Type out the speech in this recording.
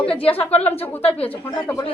ওকে জিজ্ঞাসা করলাম যে কোথায় পেয়েছো ফোনটা, তো বলে।